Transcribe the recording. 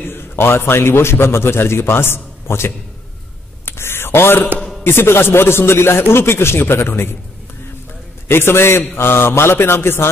और फाइनली वो श्रीपाद मध्वाचार्य जी के पास पहुंचे। और इसी प्रकार से बहुत ही सुंदर लीला है उडुपी कृष्ण के प्रकट होने की। एक समय मालापे नाम के स्थान।